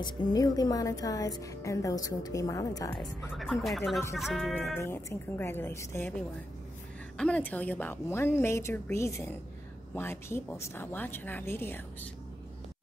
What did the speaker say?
Newly monetized and those soon to be monetized. Congratulations to you in advance, and congratulations to everyone. I'm going to tell you about one major reason why people stop watching our videos.